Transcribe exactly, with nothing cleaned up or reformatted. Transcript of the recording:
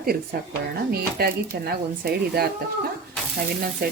ತಿರುಗ್ಸಾಕೊಳ್ಳೋಣ. ನೀಟಾಗಿ ಚೆನ್ನಾಗಿ ಒಂದು ಸೈಡ್ ಇದಾದ ತಕ್ಷಣ ನಾವು ಇನ್ನೊಂದು ಸೈಡ್.